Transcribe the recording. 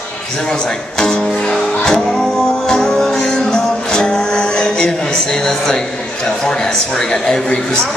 Because everyone's like, oh, no cry. You know what I'm saying? That's like California. I swear to God, every acoustic.